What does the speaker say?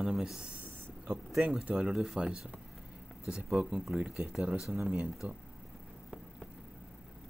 Cuando me obtengo este valor de falso, entonces puedo concluir que este razonamiento.